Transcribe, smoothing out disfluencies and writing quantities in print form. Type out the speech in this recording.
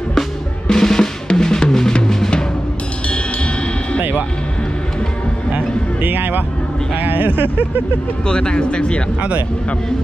ได้ปะ ฮะ ตีง่ายปะ ตีง่าย กูก็ตั้งจังซี่ล่ะ เอาตัว ครับ